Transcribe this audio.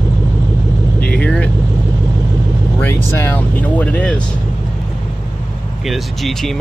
Do you hear it? Great sound. You know what it is? It is a GT.